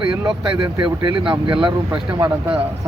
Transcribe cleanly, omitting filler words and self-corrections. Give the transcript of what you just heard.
ಎಲ್ಲಿ ಹೋಗ್ತಾ ಇದೆ ಅಂತ ಹೇಳ್ಬಿಟ್ಟು ಹೇಳಿ ನಮ್ಗೆಲ್ಲರೂ ಪ್ರಶ್ನೆ ಮಾಡೋಂಥ.